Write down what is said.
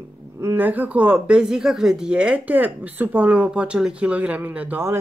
Nekako bez ikakve dijete su ponovo počeli kilogrami na dole.